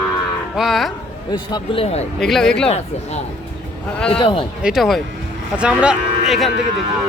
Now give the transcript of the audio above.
হ্যাঁ। ওই সবগুলো হয়। এগুলাও? আছে, হ্যাঁ। এটা হয়। এটা হয়। আচ্ছা, আমরা এখান থেকে দেখি।